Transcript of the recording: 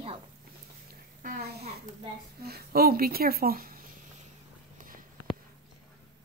Help. I have the best. Oh, be careful.